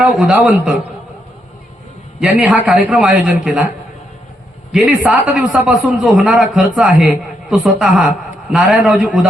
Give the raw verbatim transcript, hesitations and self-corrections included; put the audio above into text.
उदावंत यांनी हा कार्यक्रम आयोजन केला. गेली सात दिवसापासून जो होणारा खर्च आहे तो स्वतः नारायणरावजी उदा.